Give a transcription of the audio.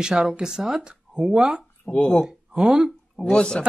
इशारों के साथ हुवा वो, हम वो सब।